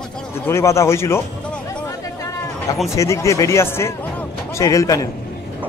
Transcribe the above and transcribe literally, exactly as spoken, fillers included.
যে দড়ি বাঁধা হয়েছিল, এখন সেদিক দিয়ে বেরিয়ে আসছে সেই রেল প্যানেল।